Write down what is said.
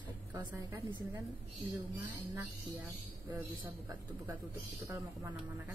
Kalau saya kan di sini kan di rumah enak ya, bisa buka tutup buka tutup itu. Kalau mau kemana-mana kan.